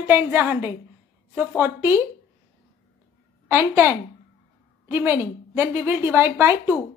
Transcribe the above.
10 is 100. So 40 and 10 remaining. Then we will divide by 2.